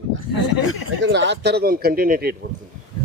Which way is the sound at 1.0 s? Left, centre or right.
Right.